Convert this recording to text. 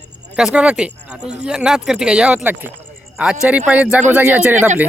कसं करावं लागते? नात करते का यावंच लागते. आचारी पाहिजे, जागोजागी आचारी आहेत आपले.